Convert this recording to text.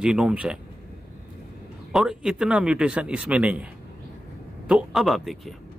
Genomes हैं और इतना म्यूटेशन इसमें नहीं है। तो अब आप देखिए।